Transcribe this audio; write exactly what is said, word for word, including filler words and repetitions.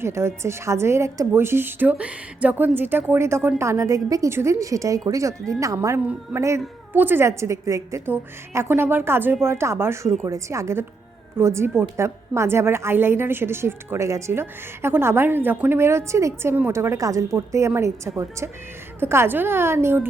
সেটা হচ্ছে সাজের একটা বৈশিষ্ট্য, যখন যেটা করি তখন টানা দেখবে কিছুদিন সেটাই করি, যতদিন না আমার মানে পচে যাচ্ছে দেখতে দেখতে। তো এখন আবার কাজল পরাটা আবার শুরু করেছি। আগে তো রোজই পরতাম, মাঝে আবার আইলাইনারে সেটা শিফট করে গেছিলো। এখন আবার যখনই বেরোচ্ছি দেখছি আমি মোটা করে কাজল পরতেই আমার ইচ্ছা করছে। তো কাজল আর নিউড।